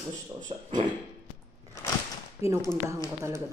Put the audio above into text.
Gusto. So, pinupuntahan ko talaga.